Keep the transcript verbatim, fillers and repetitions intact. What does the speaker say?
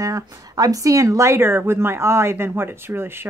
I'm seeing lighter with my eye than what it's really showing.